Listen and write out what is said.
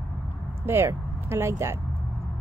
There, I like that.